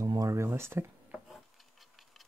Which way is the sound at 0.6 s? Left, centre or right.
Right.